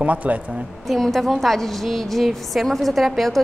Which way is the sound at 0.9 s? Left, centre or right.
Centre.